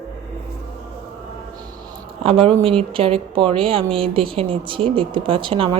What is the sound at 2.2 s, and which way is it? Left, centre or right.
Speech, right.